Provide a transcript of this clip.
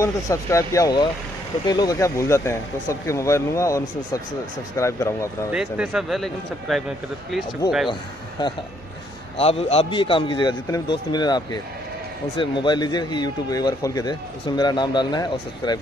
ने तो सब्सक्राइब किया होगा, तो कई लोग क्या भूल जाते हैं, तो सबके मोबाइल लूँगा और उनसे सब्सक्राइब कराऊंगा अपना। देखते सब है लेकिन सब्सक्राइब नहीं करते, प्लीज़ सब्सक्राइब। आप भी ये काम कीजिएगा, जितने भी दोस्त मिले ना आपके, उनसे मोबाइल लीजिएगा कि यूट्यूब एक बार खोल के दे, उसमें मेरा नाम डालना है और सब्सक्राइब।